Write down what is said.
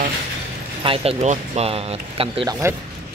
Hai tầng luôn mà cần tự động hết.